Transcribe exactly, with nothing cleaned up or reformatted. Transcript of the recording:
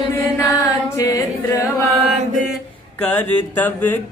ना क्षेत्रवाद, कर तब।